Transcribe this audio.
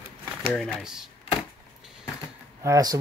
Very nice. So